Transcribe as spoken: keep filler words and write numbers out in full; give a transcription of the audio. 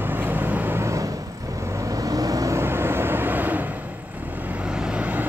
(no speech)